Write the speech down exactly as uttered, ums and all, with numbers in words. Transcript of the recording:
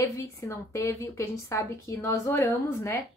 Se não teve, o que a gente sabe que nós oramos, né?